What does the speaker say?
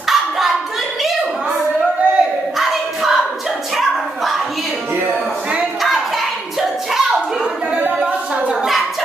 I've got good news. I didn't come to terrify you. Yes. I came to tell you that.